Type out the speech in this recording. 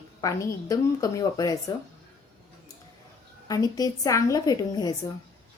पाणी एकदम कमी वापरायचं आणि ते चांगलं फेटून घ्यायचं.